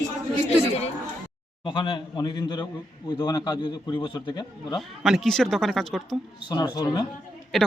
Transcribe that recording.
ওখানে অনেকদিন ধরে ওই দোকানে কাজ করছে, 20 বছর থেকে ওরা। মানে কিসের দোকানে কাজ করতো? সোনার শোরুমে। এটা।